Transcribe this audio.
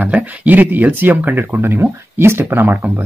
ಅಂದ್ರೆ ಈ ರೀತಿ LCM ಕಂಡಿಡ್ಕೊಂಡು ನೀವು ಈ ಸ್ಟೆಪ್ ಅನ್ನ ಮಾಡ್ಕೊಬೋದು.